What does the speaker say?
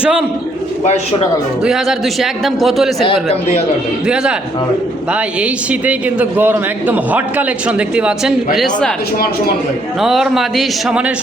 2200 টাকা লোক। 2200 একদম কত হলে সেল করবেন? একদম 2000 ভাই। 2000? হ্যাঁ। ভাই, এই শীতেই কিন্তু গরম, একদম হট কালেকশন দেখতে পাচ্ছেন। রেসার। সমান সমান ভাই। নর মাদি সমানের।